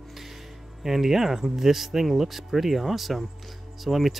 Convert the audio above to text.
And yeah, this thing looks pretty awesome. So let me